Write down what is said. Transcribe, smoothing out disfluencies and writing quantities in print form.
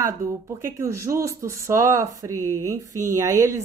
Por que que o justo sofre? Enfim, a eles.